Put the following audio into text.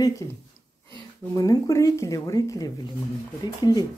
Urechile. Vă mănânc urechile, urechile vi le mănânc, urechile.